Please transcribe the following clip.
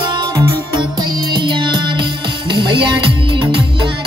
तैयारी मैया।